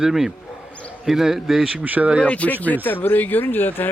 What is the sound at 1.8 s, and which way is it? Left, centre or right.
Speech, right.